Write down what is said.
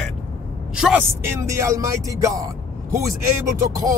Trust in the Almighty God, who is able to call.